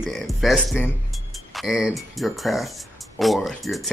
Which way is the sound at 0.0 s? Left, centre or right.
Centre.